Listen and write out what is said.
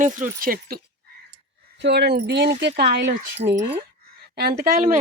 Fruit చెట్టు చూడండి, దీనికే కాయలు వచ్చినాయి. ఎంతకాలం?